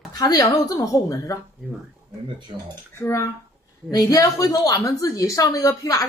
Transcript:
他这羊肉这么厚呢，是吧？哎呀妈呀，哎，那挺好，是不是啊？哪天回头我们自己上那个批发。